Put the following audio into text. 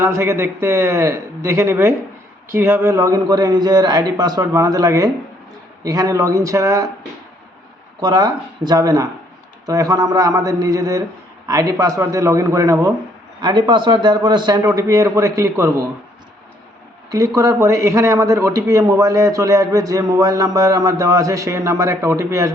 Channel থেকে দেখে নেবে কীভাবে লগ ইন করে নিজের আইডি পাসওয়ার্ড বানাতে লাগে। এখানে লগ ইন ছাড়া করা যাবে না। তো এখন আমরা আমাদের নিজেদের আইডি পাসওয়ার্ড দিয়ে লগ ইন করে নেব। আইডি পাসওয়ার্ড দেওয়ার পরে সেন্ড ওটিপি এর উপরে ক্লিক করব। ক্লিক করার পরে এখানে আমাদের ওটিপি মোবাইলে চলে আসবে। যে মোবাইল নাম্বার আমার দেওয়া আছে সেই নাম্বারে একটা ওটিপি আসবে।